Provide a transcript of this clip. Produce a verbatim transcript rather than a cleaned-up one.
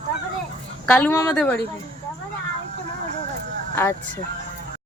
কালু মামাদের বাড়ি। আচ্ছা।